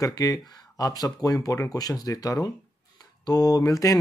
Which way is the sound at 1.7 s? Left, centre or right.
Left.